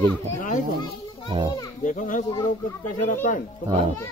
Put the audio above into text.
हाँ। देखो ना कुकुरों कैसे रहता है। हाँ।